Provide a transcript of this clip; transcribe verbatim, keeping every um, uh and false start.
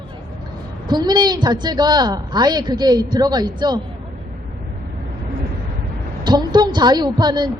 국민의힘 자체가 아예 그게 들어가 있죠. 정통 자유우파는.